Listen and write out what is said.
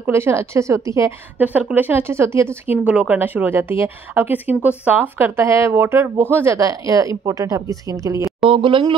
Circulation अच्छे से होती है। जब सर्कुलेशन अच्छे से होती है तो स्किन ग्लो करना शुरू हो जाती है, आपकी स्किन को साफ़ करता है। वाटर बहुत ज़्यादा इंपॉर्टेंट है आपकी स्किन के लिए। तो ग्लोइंग।